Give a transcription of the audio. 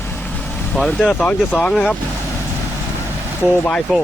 ฟอร์เจอร์2.2 นะครับ 4x4